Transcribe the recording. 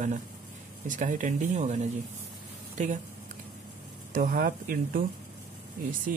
ना, इसका height ND ही होगा ना जी, ठीक है। तो हाफ इंटू इसी।